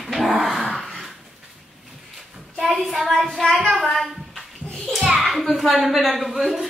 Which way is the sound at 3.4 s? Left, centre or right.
Centre.